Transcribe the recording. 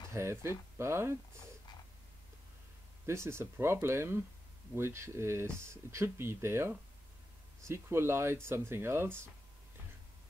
Have it, but this is a problem which is, it should be there. SQLite, something else.